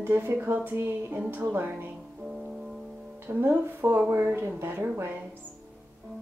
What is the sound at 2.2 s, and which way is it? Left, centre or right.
Music, centre.